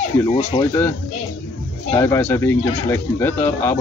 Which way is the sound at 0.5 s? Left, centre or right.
Centre.